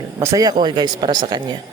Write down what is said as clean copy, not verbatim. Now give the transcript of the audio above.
Masaya ko guys para sa kanya.